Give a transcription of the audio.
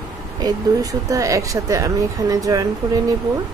এই দুই সুতা একসাথে আমি এখানে জয়েন করে নিব।